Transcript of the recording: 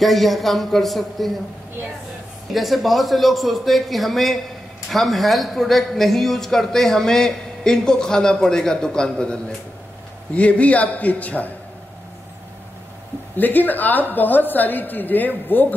क्या यह काम कर सकते हैं? Yes. जैसे बहुत से लोग सोचते हैं कि हम हेल्थ प्रोडक्ट नहीं यूज करते, हमें इनको खाना पड़ेगा दुकान बदलने पे, ये भी आपकी इच्छा है। लेकिन आप बहुत सारी चीजें वो।